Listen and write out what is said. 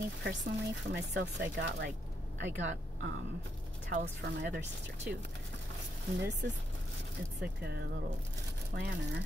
Personally, for myself, so I got towels for my other sister too. And this is, it's like a little planner.